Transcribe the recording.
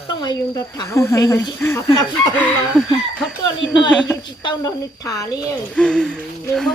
Tooj yus nrog tham hauv ces yus tsis tham tau los, ho tuaj li no yus tsis tau nrog nws tham li. Nws muaj.